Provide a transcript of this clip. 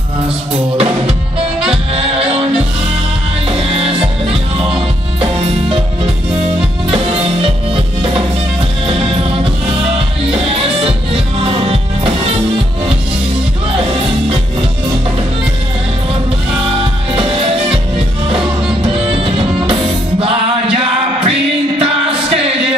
Más por pero no hay excepción. Pero no hay excepción. Pero no hay excepción. Vaya pintas que